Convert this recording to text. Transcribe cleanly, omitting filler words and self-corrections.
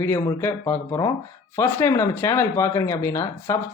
Video முழுக்க பார்க்க போகிறோம். ஃபர்ஸ்ட் டைம் நம்ம சேனல் பார்க்குறீங்க அப்படின்னா.